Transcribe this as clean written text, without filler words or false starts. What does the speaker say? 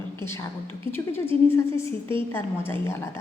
স্বাগত। কিছু কিছু জিনিস আছে শীতেই তার মজাই আলাদা।